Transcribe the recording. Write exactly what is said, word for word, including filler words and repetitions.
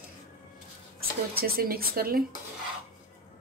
इसको अच्छे से मिक्स कर लें।